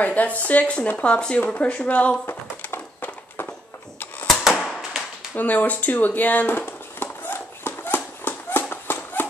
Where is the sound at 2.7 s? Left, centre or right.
Left.